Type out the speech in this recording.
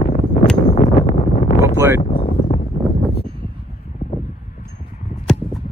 Well played.